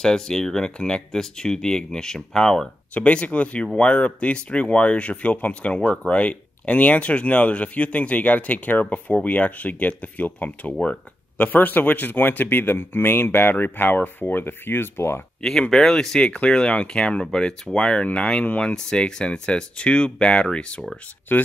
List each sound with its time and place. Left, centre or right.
0.0 s speech: centre; by 15.2 s left
15.7 s speech: centre
21.3 s speech: left